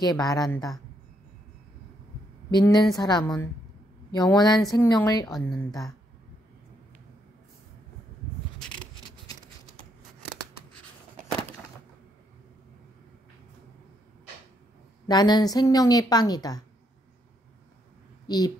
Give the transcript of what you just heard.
말한다. 믿는 사람은 영원한 생명을 얻는다. 나는 생명의 빵이다. 이